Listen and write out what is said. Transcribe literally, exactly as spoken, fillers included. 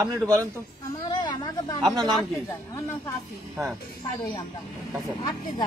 আপনি একটু বলেন তো। আপনার নাম কি? আমার নাম কাশি। হ্যাঁ, আমরা আচ্ছা। আটকে।